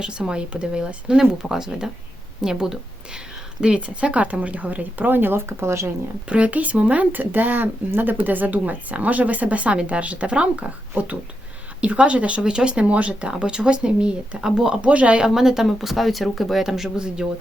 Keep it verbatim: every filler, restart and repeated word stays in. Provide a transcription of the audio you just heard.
Що сама її подивилась. Ну, не буду показувати, да? Ні, буду. Дивіться, ця карта може говорити про неловке положення, про якийсь момент, де треба буде задуматися. Може, ви себе самі держите в рамках отут. І ви кажете, що ви чогось не можете, або чогось не вмієте, або, а Боже, а в мене там опускаються руки, бо я там живу з ідіотом.